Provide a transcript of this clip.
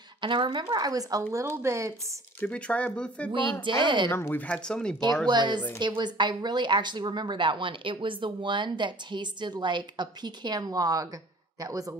And I remember I was a little bit... Did we try a Boofit bar? We did. I don't remember. We've had so many bars lately. I really actually remember that one. It was the one that tasted like a pecan log that was a